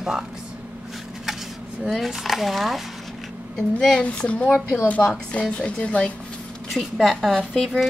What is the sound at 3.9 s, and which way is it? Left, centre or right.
A woman's voice, left.